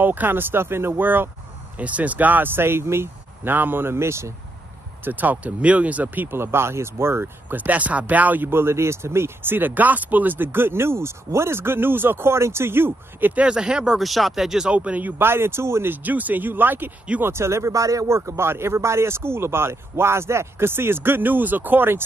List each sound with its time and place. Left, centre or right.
0.0 s speech: right
5.0 s speech: right
13.4 s speech: centre
14.7 s speech: centre; by 15.9 s right
15.9 s speech: right